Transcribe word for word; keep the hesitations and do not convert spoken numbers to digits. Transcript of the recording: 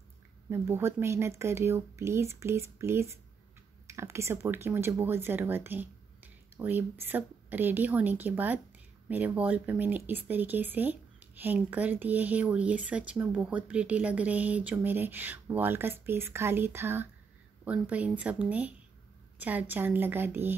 मैं बहुत मेहनत कर रही हूँ, please please please आपकी सपोर्ट की मुझे बहुत ज़रूरत है। और ये सब रेडी होने के बाद मेरे वॉल पे मैंने इस तरीके से हैंग कर दिए हैं और ये सच में बहुत प्रिटी लग रहे हैं। जो मेरे वॉल का स्पेस खाली था उन पर इन सब ने चार चांद लगा दिए।